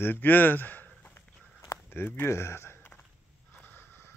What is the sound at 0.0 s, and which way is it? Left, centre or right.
Speech, left.